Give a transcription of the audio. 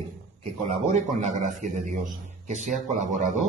Que colabore con la gracia de Dios, que sea colaborador.